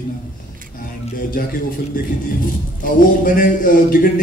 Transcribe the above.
And जाके वो film देखी थी। वो मैंने टिकट नहीं।